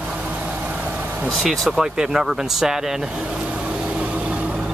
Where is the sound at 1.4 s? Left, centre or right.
Centre.